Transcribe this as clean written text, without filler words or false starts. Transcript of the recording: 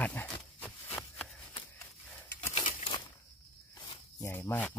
ใหญ่มาก